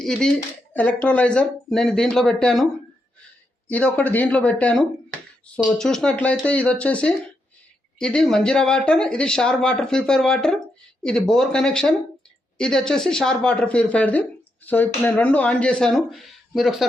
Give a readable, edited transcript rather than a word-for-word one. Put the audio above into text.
ఇది ఎలక్ట్రోలైజర్ నేను దీంట్లో పెట్టాను, ఇది ఒకటి దీంట్లో పెట్టాను. సో చూసినట్లయితే ఇది వచ్చేసి ఇది మంజీరా వాటర్, ఇది sharp water purifier water, ఇది బోర్ కనెక్షన్, ఇది వచ్చేసి షార్ప్ వాటర్ ప్యూరిఫైర్ది. సో ఇప్పుడు నేను రెండు ఆన్ చేశాను, మీరు ఒకసారి.